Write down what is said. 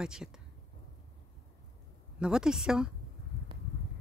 Ну вот и все.